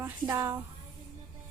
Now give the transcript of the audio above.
ดาว